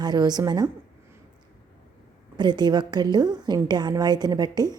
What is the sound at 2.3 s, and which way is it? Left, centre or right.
A woman's voice, centre.